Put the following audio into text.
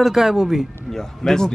का है वो भी। देखो।